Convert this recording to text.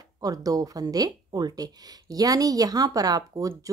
और 2 फंदे उल्टे। यानी यहाँ पर आपको जो